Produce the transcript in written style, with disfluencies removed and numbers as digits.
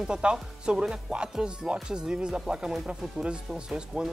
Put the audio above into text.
No total, sobrou ainda 4 slots livres da placa-mãe para futuras expansões quando